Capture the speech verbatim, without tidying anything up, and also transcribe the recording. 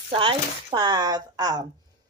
Size five, um,